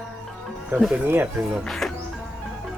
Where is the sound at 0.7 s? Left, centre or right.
Right.